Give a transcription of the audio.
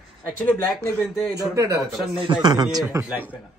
Actually black नहीं पहनते इधर, ऑप्शन नहीं था, इसलिए ब्लैक पहना।